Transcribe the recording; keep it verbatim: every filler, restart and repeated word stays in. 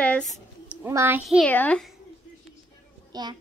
Is my hair. Yeah.